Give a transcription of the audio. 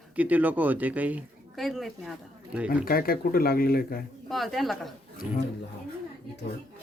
किती लोक होते काही? काहीच माहित नाही आता. नाही. आणि काय काय कुठं लागलेलं आहे काय? कोणाला त्यांना का? इथं.